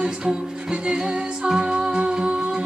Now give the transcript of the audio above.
With his heart.